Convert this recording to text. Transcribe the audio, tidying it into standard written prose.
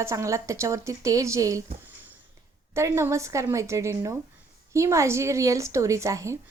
चांगला त्याच्यावरती तेज येईल. तर नमस्कार मैत्रिणींनो, ही माझी रिअल स्टोरीच आहे.